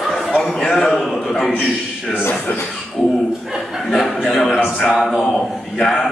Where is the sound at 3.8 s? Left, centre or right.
Centre.